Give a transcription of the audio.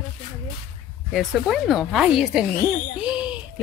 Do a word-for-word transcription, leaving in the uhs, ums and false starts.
Eso es bueno. Ay, este niño.